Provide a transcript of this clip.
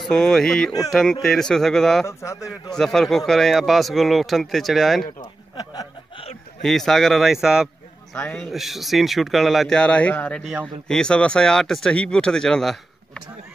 سو هي اٺن تي ڏسي سگهو ٿا، ظفر کوکر ۽ عباس گل اٺن تي چڙهيا آهن. هي ساگر ارائين صاحب سين شوٽ ڪرڻ لاء تيار آهي. هي سڀ اسان جا آرٽسٽ، هي به اٺ تي چڙهندا.